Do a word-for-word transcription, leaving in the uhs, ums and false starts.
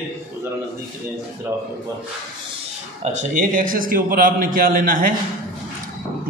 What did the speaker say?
तो ज़रा नज़दीक लें इस ग्राफ के ऊपर। अच्छा, एक एक्सिस के ऊपर आपने क्या लेना है?